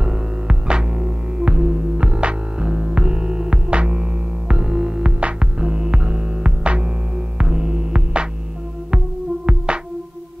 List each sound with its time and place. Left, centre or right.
0.0 s music: centre